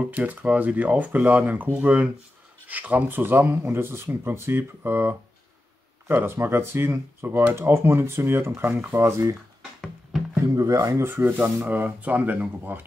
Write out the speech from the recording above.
Drückt jetzt quasi die aufgeladenen Kugeln stramm zusammen und jetzt ist im Prinzip das Magazin soweit aufmunitioniert und kann quasi im Gewehr eingeführt dann zur Anwendung gebracht.